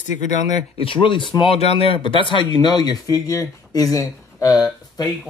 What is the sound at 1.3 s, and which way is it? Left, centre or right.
Speech, left.